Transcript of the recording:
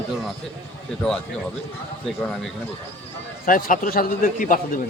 বিতরণ আছে, সেটাও আজকে হবে। সেই কারণে আমি এখানে বসে আছি। সাহেব, ছাত্রছাত্রীদের কি বার্তা দেবেন?